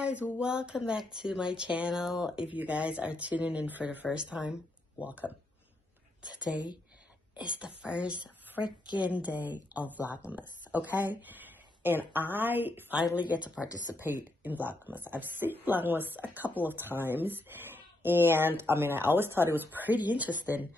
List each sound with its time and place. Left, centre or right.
0.0 s speech: centre
2.5 s speech: centre
7.3 s speech: centre
8.6 s a woman's voice: left
9.0 s speech: right